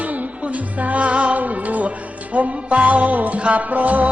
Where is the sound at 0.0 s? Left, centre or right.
Right.